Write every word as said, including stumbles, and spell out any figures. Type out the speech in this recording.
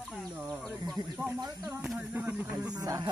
तो हमारे तो हम।